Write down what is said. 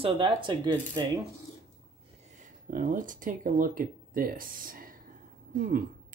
So that's a good thing. Now let's take a look at this.